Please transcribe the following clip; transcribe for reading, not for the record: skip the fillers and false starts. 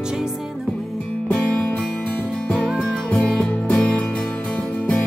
Chasing the wind.